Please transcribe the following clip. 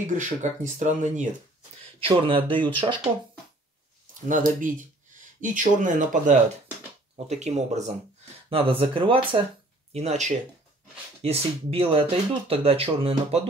Выигрыша, как ни странно, нет. Черные отдают шашку, надо бить, и черные нападают. Вот таким образом. Надо закрываться, иначе, если белые отойдут, тогда черные нападут.